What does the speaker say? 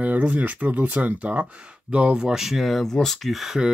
również producenta, do właśnie włoskich